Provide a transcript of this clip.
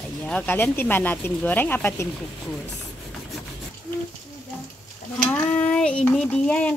Ayo, kalian tim mana? Tim goreng apa tim kukus? Hai, ini dia yang